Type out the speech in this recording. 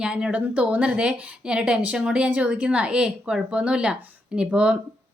എന്നോടൊന്നും തോന്നരുതേ, ഞാൻ ടെൻഷൻ കൊണ്ട് ഞാൻ ചോദിക്കുന്ന. കുഴപ്പമൊന്നുമില്ല. ഇനിയിപ്പോൾ.